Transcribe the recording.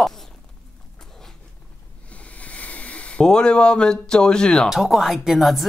これはめっちゃ美味しいな。チョコ入ってんのはず